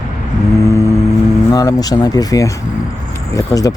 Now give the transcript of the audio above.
No ale muszę najpierw je jakoś.